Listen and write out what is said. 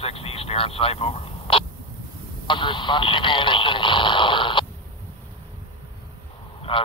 6 East, Aaron Sipe, over. CP Anderson.